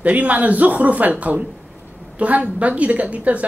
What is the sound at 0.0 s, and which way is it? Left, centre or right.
Speech, right.